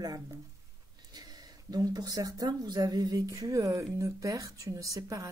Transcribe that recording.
L'âme. Donc pour certains, vous avez vécu une perte, une séparation.